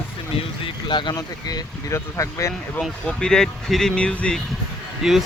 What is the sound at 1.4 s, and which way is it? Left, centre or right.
Speech, left.